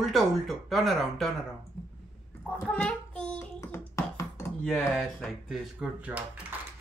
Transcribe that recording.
ઉલટો ઉલટો, turn around, turn around. Yes, like this. Good job.